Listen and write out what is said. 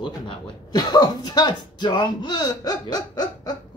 Looking that way. Oh, that's dumb. Yep.